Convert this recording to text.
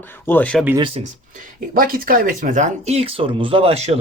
ulaşabilirsiniz. Vakit kaybetmeden ilk sorumuzla başlayalım.